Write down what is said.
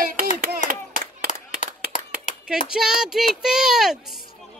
Good job, defense.